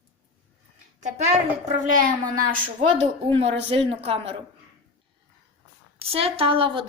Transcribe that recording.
Тепер відправляємо нашу воду у морозильну камеру. Це тала вода.